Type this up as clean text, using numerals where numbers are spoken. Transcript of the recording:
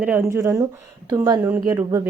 ಅಂಜೂರನ್ನು ತುಂಬ ನುಣ್ಣಗೆ ರುಬ್ಬಬೇಕು.